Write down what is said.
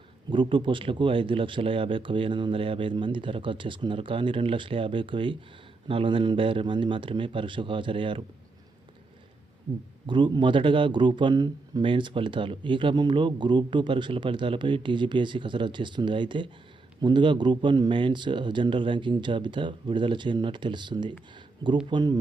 Group 2 పోస్టులకు 5,51,855 మంది దరఖాస్తు చేసుకున్నారు. కానీ 2,51,486 మంది మాత్రమే పరీక్షకు హాజరయ్యారు. మొదటగా గ్రూప్ 1 మెయిన్స్ ఫలితాలు. ఈ క్రమంలో గ్రూప్ 2 పరీక్షల ఫలితాలపై టీజీపీఎస్సీ కసరత్తు చేస్తుంది. అయితే ముందుగా group 1 mains general ranking జాబితా విడుదల చేయనున్నట్టు తెలుస్తుంది. గ్రూప్ 1.